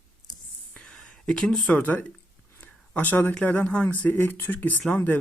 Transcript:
İkinci soruda aşağıdakilerden hangisi ilk Türk İslam